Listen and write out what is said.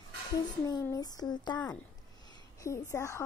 His name is Sultan. He is a